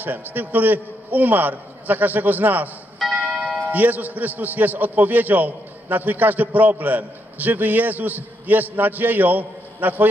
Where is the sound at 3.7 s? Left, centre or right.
Right.